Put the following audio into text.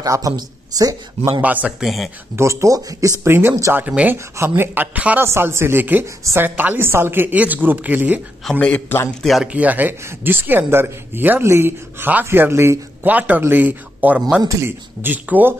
आप हमसे मंगवा सकते हैं। दोस्तों, इस प्रीमियम चार्ट में हमने 18 साल से लेके 47 साल के एज ग्रुप के लिए हमने एक प्लान तैयार किया है, जिसके अंदर yearly, half yearly, quarterly और मंथली, जिसको